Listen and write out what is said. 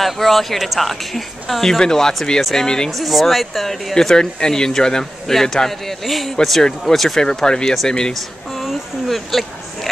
We're all here to talk. You've been to lots of ESA meetings before? This is my third year. Your third, and you enjoy them? They're a good time? Really. What's your favorite part of ESA meetings? Like